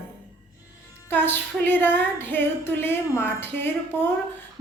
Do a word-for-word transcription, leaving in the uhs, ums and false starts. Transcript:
কাশফুলেরা ঢেউ তুলে মাঠের পর।